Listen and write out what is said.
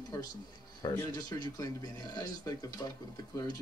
Personally. Yet I just heard you claim to be an atheist. I just like to fuck with the clergy.